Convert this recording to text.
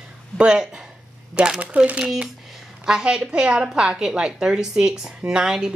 But got my cookies. I had to pay out of pocket like $36.90.